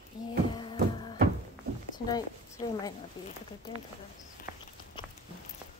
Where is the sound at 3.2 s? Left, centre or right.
Centre.